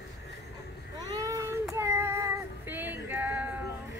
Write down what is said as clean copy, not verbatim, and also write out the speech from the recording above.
Bingo.